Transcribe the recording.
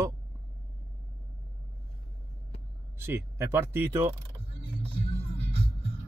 Sì, è partito.